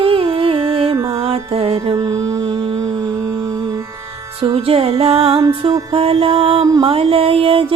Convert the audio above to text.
మాతరం. సుజలాం సుఫలాం మలయజ.